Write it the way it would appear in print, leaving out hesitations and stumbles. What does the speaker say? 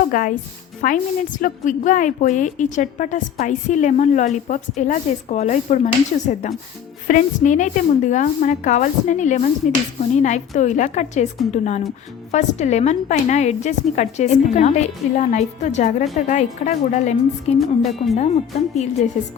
Guys, 5 మినిట్స్లో క్విక్గా అయిపోయే ఈ చట్పటా spicy lemon lollipops ఎలా చేసుకోవాలో ఇప్పుడు మనం చూసేద్దాం. ఫ్రెండ్స్, నేనైతే ముందుగా మనకు కావాల్సినన్ని లెమన్స్ని తీసుకొని నైఫ్తో ఇలా కట్ చేసుకుంటున్నాను. ఫస్ట్ లెమన్ పైన ఎడ్జెస్ని కట్ చేసుకుంటే ఇలా నైఫ్తో జాగ్రత్తగా ఎక్కడా కూడా లెమన్ స్కిన్ ఉండకుండా మొత్తం పీల్ చేసేసుకో.